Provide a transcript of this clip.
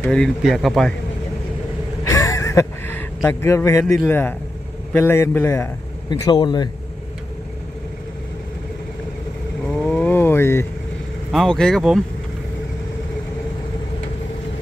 เจอดินเปียกเข้าไป ตักเกลือไปเห็นดินเลยอะเป็นเลนไปเลยอะเป็นโคลนเลย โอ้ย เอาโอเคครับผม